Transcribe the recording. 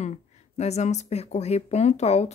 Nós vamos percorrer ponto alto.